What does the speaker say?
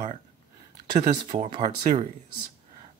To this four-part series.